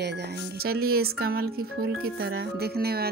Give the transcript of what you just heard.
जाएंगे। चलिए इस कमल की फूल की तरह दिखने वाले।